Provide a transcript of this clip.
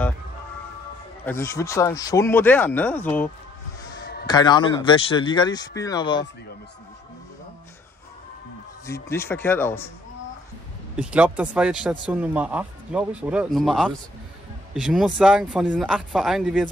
Also ich würde sagen, schon modern, ne? So, keine Ahnung, welche Liga die spielen, aber Liga müssten sie spielen sogar. Sieht nicht verkehrt aus. Ich glaube, das war jetzt Station Nummer 8, glaube ich, oder? Nummer 8. Ich muss sagen, von diesen 8 Vereinen, die wir jetzt